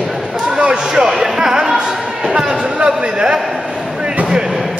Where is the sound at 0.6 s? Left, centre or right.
Right.